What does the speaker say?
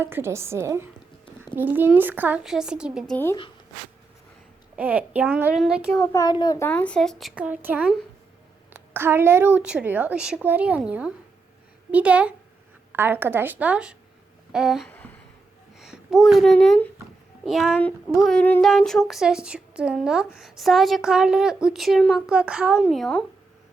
Küresi. Bildiğiniz kar küresi gibi değil. Yanlarındaki hoparlörden ses çıkarken karları uçuruyor, ışıkları yanıyor. Bir de arkadaşlar bu üründen çok ses çıktığında sadece karları uçurmakla kalmıyor.